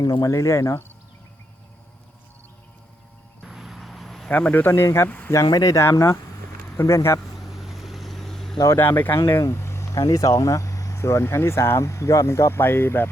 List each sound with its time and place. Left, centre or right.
0.0 s speech: left
3.4 s vehicle: centre
4.3 s speech: left
5.0 s speech: left
5.3 s speech: left
7.3 s vehicle: centre
8.8 s speech: left
9.4 s a sound: left
9.9 s speech: left